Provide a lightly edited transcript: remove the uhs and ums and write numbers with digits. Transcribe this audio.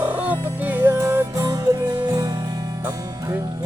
Patia du la le, tam khin.